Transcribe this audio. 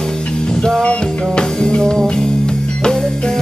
It's always gone too long. Anything.